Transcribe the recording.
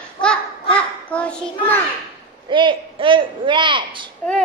K, K, Koshikma. R, R, rat. R.